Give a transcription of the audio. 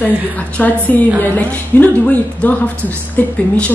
Be attractive, yeah, like, you know the way you don't have to take permission.